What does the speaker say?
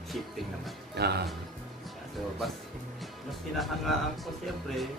Shifting naman. So, mas hinahangaan ko siyempre.